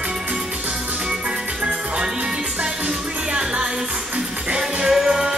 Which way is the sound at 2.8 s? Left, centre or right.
Right.